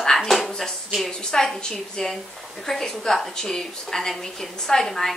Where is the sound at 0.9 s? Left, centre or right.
Centre.